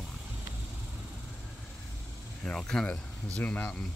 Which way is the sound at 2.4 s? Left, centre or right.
Centre.